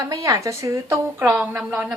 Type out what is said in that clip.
ไม่อยากจะซื้อตู้กรองน้ำร้อน